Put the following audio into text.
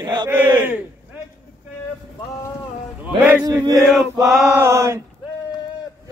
Happy. Makes me feel fine. Makes me feel fine.